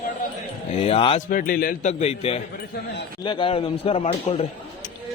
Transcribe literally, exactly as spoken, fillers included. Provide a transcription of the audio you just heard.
Hospital ಇಲ್ಲಿ ಎಲ್ಲಿ ತೆಗ್ದೈತೆ? ಇಲ್ಲೇ ಕಾಯ, ನಮಸ್ಕಾರ ಮಾಡ್ಕೊಳ್ರಿ.